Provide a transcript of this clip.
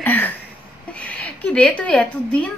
কি রে, তুই এতদিন